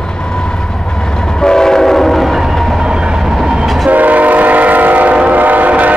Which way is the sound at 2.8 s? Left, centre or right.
Centre.